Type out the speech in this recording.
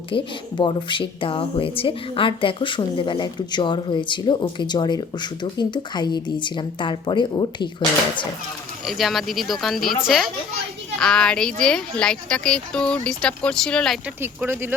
ওকে বরফ সেক দেওয়া হয়েছে। আর দেখো সন্ধেবেলা একটু জ্বর হয়েছিল, ওকে জ্বরের ওষুধও কিন্তু খাইয়ে দিয়েছিলাম, তারপরে ও ঠিক হয়ে গেছে। এই যে আমার দিদি দোকান দিয়েছে, আর এই যে লাইটটাকে একটু ডিস্টার্ব করছিল, লাইটটা ঠিক করে দিল।